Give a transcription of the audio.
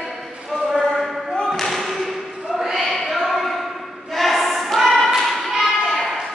Over. Go, Easy. Over. Go. Yes. Get out there.